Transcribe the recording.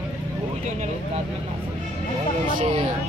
ওই যে।